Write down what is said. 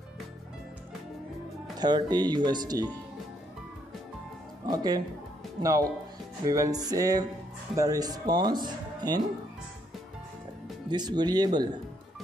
30 USD. Okay, now we will save the response in this variable.